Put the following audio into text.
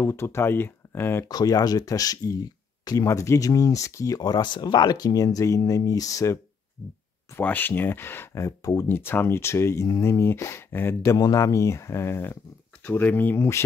Tutaj kojarzy też i klimat wiedźmiński oraz walki między innymi z właśnie południcami czy innymi demonami, którymi